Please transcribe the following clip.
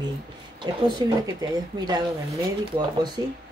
Bien, es posible que te hayas mirado en el médico o algo así.